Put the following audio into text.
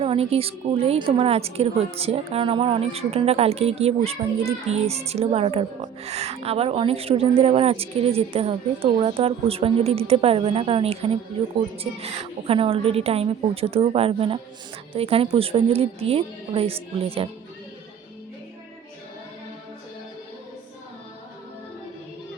অনেক স্কুলেই তোমার আজকের হচ্ছে, কারণ আমার অনেক স্টুডেন্টরা কালকে গিয়ে পুষ্পাঞ্জলি দিয়ে এসেছিলো 12টার পর। আবার অনেক স্টুডেন্টদের আবার আজকেরে যেতে হবে, তো ওরা তো আর পুষ্পাঞ্জলি দিতে পারবে না, কারণ এখানে পুজো করছে, ওখানে অলরেডি টাইমে পৌঁছতেও পারবে না। তো এখানে পুষ্পাঞ্জলি দিয়ে ওরা স্কুলে যাবে।